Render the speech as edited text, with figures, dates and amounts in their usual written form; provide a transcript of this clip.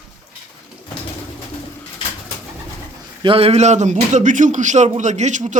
Ya evladım, burada bütün kuşlar burada. Geç bu.